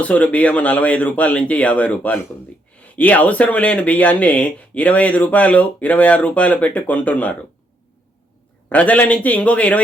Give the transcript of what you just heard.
బియ్యం 45 రూపాయల నుంచి 50 రూపాయలకు ఉంది. ఈ అవసరం లేని బియ్యాన్ని 25 రూపాయలు, 26 రూపాయలు పెట్టి కొంటున్నారు. ప్రజల నుంచి ఇంకొక 20.